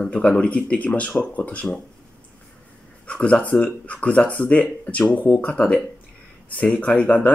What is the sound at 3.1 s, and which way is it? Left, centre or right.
Speech, centre.